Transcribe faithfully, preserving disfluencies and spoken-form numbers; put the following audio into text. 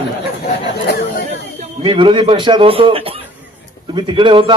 मी विरोधी पक्षात होतो, तुम्ही तिकडे होता.